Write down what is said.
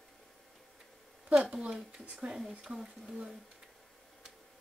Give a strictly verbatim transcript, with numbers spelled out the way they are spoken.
Put blue, 'cause it's quite a nice colour for blue.